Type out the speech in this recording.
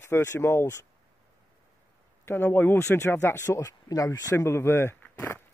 30 miles. Don't know why we all seem to have that sort of, you know, symbol of there.